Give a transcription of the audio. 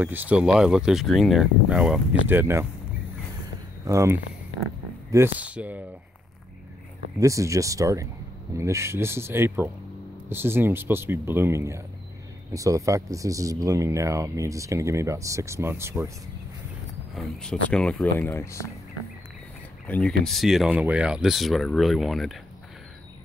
Like he's still alive. Look, there's green there. Oh well, he's dead now. This is just starting. I mean, this is April. This isn't even supposed to be blooming yet. And so the fact that this is blooming now means it's going to give me about 6 months worth. So it's going to look really nice. And you can see it on the way out. This is what I really wanted.